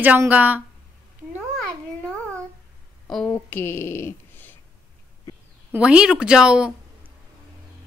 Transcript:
जाऊंगा। No, I will not. Okay, वहीं रुक जाओ।